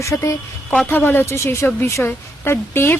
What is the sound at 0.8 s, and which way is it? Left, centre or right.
A woman's voice, left.